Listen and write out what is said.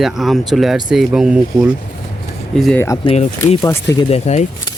আম চলে আসছে এবং মুকুল, এই যে আপনাকে এই পাশ থেকে দেখাই।